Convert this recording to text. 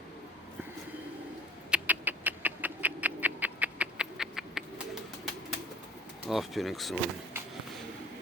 Aferin kızım.